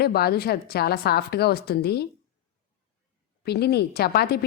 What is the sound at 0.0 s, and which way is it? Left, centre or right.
Speech, left.